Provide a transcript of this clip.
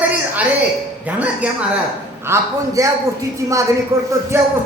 तरी अरे ध्यानात घ्या महाराज, आपण ज्या गोष्टीची मागणी करतो त्या गोष्टी.